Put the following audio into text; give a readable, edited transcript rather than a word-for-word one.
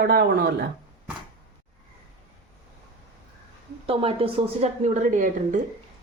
അവിടെ ആവണമല്ലോ. Tomato sauce chutney ഇവിടെ ready ആയിട്ടുണ്ട്.